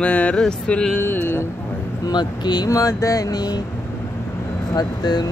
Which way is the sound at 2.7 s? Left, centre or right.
Left.